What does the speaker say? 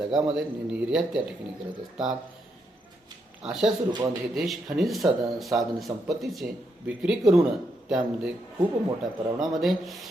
जगामध्ये निर्यात त्या ठिकाणी करत असतात. अशा स्वरूपामध्ये हे देश खनिज साधन संपत्तीचे विक्री करून त्यामध्ये खूप मोठ्या प्रमाणामध्ये.